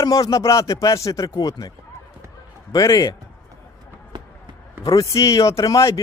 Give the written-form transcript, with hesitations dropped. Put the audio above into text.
Можна брати перший трикутник. Бери. В руці його тримай.